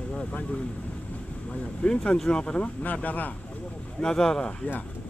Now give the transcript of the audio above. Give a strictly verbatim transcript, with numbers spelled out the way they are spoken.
Tanjung ini. Banyak. Ini Tanjung apa nama? Nadara. Nadara. Ya.